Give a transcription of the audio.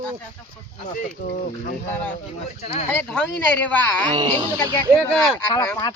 ঢঙই নাই রে বা।